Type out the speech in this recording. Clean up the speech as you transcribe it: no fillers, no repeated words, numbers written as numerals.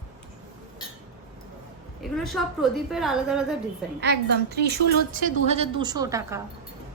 এগুলো সব প্রদীপের আলাদা আলাদা ডিজাইন। একদম। ত্রিশূল হচ্ছে 2200 টাকা।